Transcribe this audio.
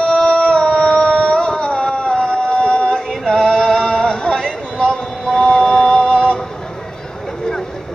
إله إلا الله.